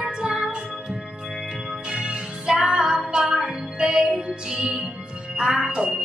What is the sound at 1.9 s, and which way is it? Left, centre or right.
Music, centre.